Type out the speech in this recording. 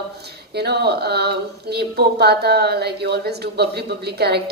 you know, நீ எப்போ பார்த்தா, like, you always do bubbly, bubbly character.